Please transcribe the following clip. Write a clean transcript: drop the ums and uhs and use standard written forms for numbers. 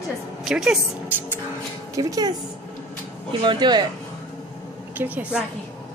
Give a kiss. Give a kiss. He won't do it. Give a kiss. Rocky.